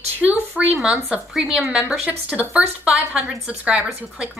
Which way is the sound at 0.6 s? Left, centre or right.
Centre.